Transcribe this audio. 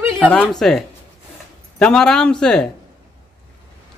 आराम से, एकदम आराम से।